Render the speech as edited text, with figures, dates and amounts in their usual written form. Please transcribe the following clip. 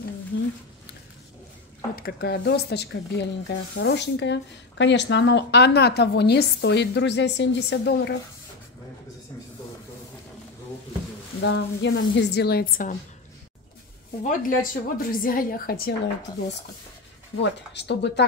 Угу. Вот какая досточка беленькая, хорошенькая. Конечно, она того не стоит, друзья, 70 долларов. Да, я тебе за 70 долларов золотую сделаю. Да, Гена мне сделает сам. Вот для чего, друзья, я хотела эту доску. Вот, чтобы так.